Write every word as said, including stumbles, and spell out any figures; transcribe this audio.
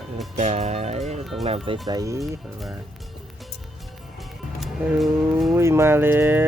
ไก่ต้องน้ำใสๆมา โอ้ยมาแล้